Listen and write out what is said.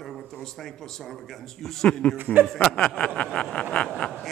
With those thankless son of a guns, you sit in your family.